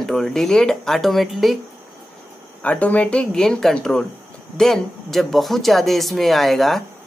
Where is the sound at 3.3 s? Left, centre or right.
Centre.